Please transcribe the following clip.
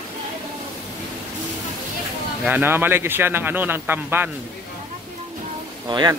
Yan, namamalengke siya ng ano, ng tamban. Oh, yan.